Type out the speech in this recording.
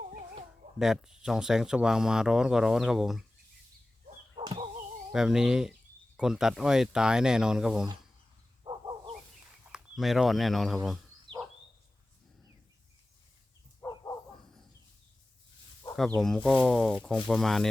แดดส่องแสงสว่างมาร้อนก็ร้อนครับผม แบบนี้คนตัดอ้อยตายแน่นอนครับผม ไม่รอดแน่นอนครับผม ครับผมก็คงประมาณนี้